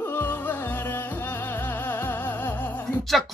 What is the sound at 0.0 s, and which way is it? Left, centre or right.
Music, left.